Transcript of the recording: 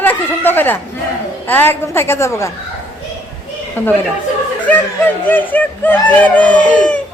রাখি সুন্দর করে, একদম থেকে যাবো গা সুন্দর করে।